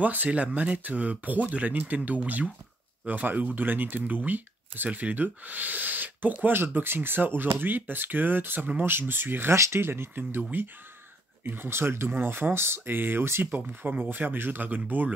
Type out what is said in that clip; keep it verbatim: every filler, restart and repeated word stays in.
C'est la manette euh, pro de la Nintendo Wii U, euh, enfin, ou de la Nintendo Wii, parce qu'elle fait les deux. Pourquoi j'unboxing ça aujourd'hui? Parce que tout simplement, je me suis racheté la Nintendo Wii, une console de mon enfance, et aussi pour pouvoir me refaire mes jeux Dragon Ball.